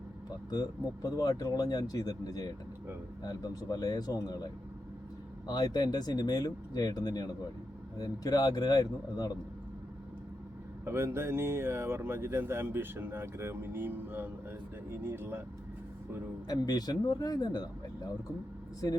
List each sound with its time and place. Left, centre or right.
0.5 s speech: left
5.5 s speech: left
10.8 s speech: right
16.5 s speech: left